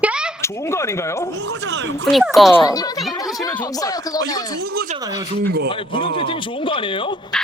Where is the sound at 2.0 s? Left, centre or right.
Centre.